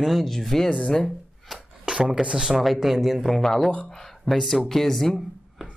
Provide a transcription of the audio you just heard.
Grande de vezes, né? De forma que essa soma vai tendendo para um valor, vai ser o Qzinho.